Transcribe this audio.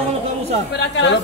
Vamos a usar.